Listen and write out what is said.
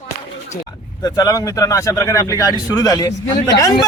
तर चला मग मित्रांनो, अशा प्रकारे आपली गाडी सुरू झाली आहे. तर.